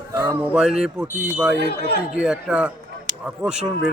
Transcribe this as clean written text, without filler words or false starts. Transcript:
মোবাইলের প্রতি বা এর প্রতি যে একটা আকর্ষণ বেড়ে।